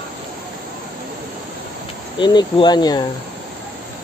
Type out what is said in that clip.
Ini guanya.